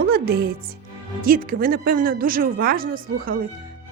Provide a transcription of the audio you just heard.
Молодець. Дітки, ви, напевно, дуже уважно слухали.